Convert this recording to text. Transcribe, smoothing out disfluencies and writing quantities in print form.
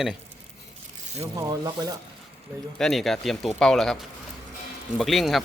นี่ เดี๋ยวพอล็อกไว้แล้วเลยอยู่ แต่นี่ก็เตรียมตัวเป่าแล้วครับ บักลิงครับ